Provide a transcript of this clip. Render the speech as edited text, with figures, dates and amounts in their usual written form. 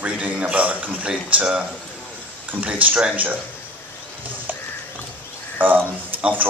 Reading about a complete stranger. After